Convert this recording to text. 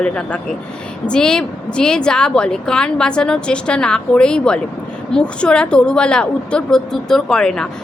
না তাকে। যে যে যা বলে কান বাঁচানোর চেষ্টা না করেই বলে। মুখচোরা তরুবালা উত্তর প্রত্যুত্তর করে না।